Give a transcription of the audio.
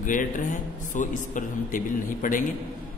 Greater है, सो इस पर हम टेबल नहीं पढ़ेंगे।